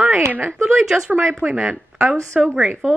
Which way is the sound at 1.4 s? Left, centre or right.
Right.